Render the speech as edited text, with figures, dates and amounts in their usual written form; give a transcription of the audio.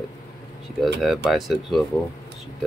She does have bicep swivel. She